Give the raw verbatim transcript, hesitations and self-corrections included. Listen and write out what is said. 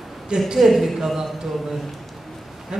The third week of October.